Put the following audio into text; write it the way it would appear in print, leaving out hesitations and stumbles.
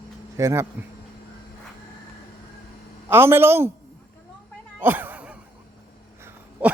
เชิญครับ เอาไม่ลง จะลงไปไหน